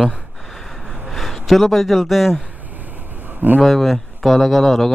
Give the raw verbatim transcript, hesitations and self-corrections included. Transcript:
चलो भाई चलते हैं, बाय बाय। काला काला हो रहा होगा।